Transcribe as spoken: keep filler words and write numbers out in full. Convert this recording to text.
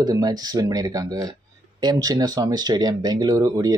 Matches win பண்ணியிருக்காங்க. M Chinnaswamy stadium, Bengaluru O D I.